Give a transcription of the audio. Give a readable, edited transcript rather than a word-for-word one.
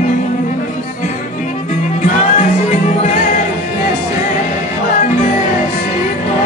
Μαζί μου έρχεσαι, πατές.